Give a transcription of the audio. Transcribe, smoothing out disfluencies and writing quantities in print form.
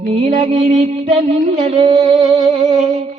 നീലഗിരിത്തന്നലേ.